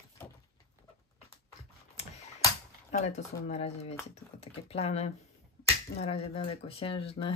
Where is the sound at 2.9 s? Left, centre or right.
Left.